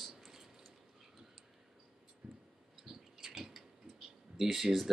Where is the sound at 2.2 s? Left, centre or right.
Right.